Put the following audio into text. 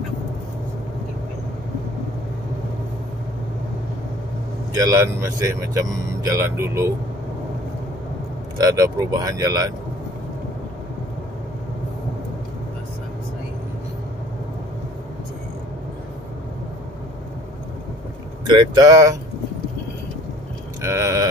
Jalan masih macam jalan dulu. Tak ada perubahan jalan. Kereta.